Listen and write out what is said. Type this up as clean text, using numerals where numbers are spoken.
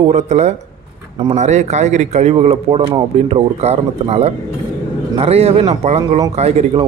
உரத்தில் நம்ம நிறைய காய்கறி கழிவுகளை போடணும் அப்படின்ற ஒரு காரணத்தினால நிறையவே நான் பழங்களும் காய்கறிகளும்.